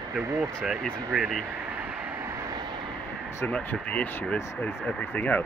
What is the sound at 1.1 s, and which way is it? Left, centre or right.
Speech, centre.